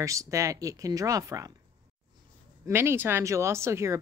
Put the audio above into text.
That it can draw from. Many times you'll also hear